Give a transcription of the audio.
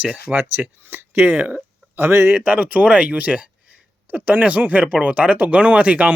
છે વાત છે કે હવે એ તારું ચોરાઈ ગયું છે તો તને શું ફેર પડવો, તારે તો ગણવાથી કામ.